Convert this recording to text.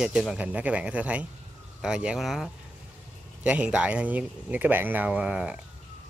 Trên màn hình đó các bạn có thể thấy đó, giá của nó, giá hiện tại như các bạn nào.